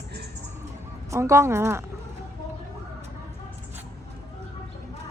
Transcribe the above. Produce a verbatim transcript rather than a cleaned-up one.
มองกล้องอ่ะ